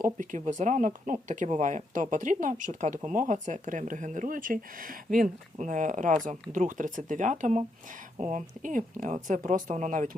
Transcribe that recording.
Опіків, без ранок, ну, таке буває. То потрібна швидка допомога, це крем регенеруючий. Він разом друг 39-му. О, і це просто воно навіть.